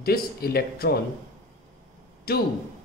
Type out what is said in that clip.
This electron to